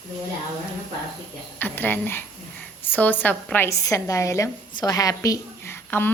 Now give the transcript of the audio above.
ഇതുപോലെ ആവണമെന്ന് പ്രാർത്ഥിക്കാം. അത്ര തന്നെ. സോ സർപ്രൈസ് എന്തായാലും. സോ ഹാപ്പി അമ്മ.